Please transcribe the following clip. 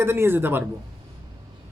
নিয়ে যেতে পারবো।